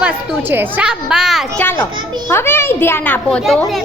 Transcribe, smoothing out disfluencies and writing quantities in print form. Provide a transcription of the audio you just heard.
વસ્તુ છે. શાબાશ. ચાલો, હવે અહીં ધ્યાન આપો તો.